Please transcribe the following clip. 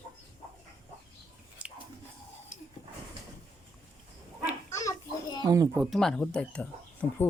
অনুপ তোমার হুদাই তো তুমি।